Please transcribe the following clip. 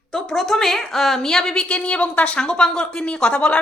তো প্রথমে মিয়া বিবিকে নিয়ে এবং তার সাঙ্গপাঙ্গকে নিয়ে কথা বলার।